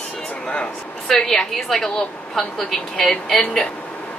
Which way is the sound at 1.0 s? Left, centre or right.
Centre.